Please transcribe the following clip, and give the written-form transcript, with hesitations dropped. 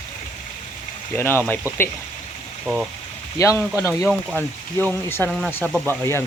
Yan o, may puti. Oh, yung ano, yung isa nang nasa baba, ayan.